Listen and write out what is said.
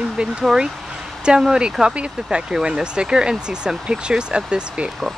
Inventory. Download a copy of the factory window sticker and see some pictures of this vehicle.